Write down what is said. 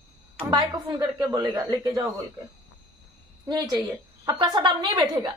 हम भाई को फोन करके बोलेगा लेके जाओ बोल के। नहीं चाहिए आपका साथ, हम नहीं बैठेगा।